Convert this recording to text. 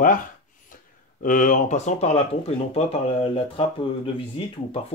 En passant par la pompe et non pas par la trappe de visite où parfois.